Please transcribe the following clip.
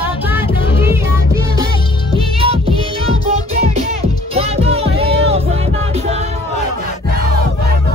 Madame de lei, e eu que não vou perder. Vai morrer ou vai matar? Vai matar ou vai morrer?